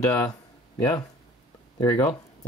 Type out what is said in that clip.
Yeah, there you go.